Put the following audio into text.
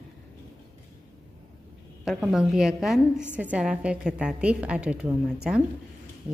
Perkembangbiakan secara vegetatif ada dua macam,